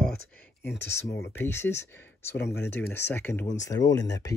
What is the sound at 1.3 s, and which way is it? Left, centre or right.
Speech, centre.